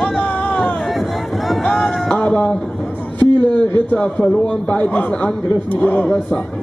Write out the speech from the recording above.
Aber viele Ritter verloren bei diesen Angriffen ihre Rösser.